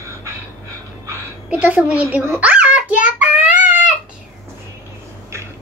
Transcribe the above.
Kita sembunyi di... Ah, kiamat!